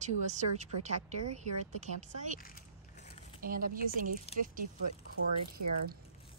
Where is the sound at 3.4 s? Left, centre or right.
Right.